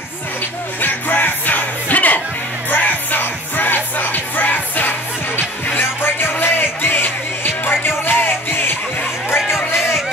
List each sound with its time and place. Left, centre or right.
0.7 s music: left